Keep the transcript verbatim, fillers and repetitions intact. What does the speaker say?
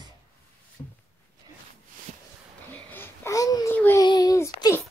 Anyways,